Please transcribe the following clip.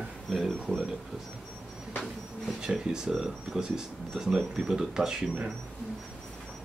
Yeah, hold like that first. I check his because he doesn't like people to touch him.